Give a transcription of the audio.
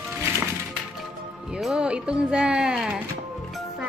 Yuk, hitung Za.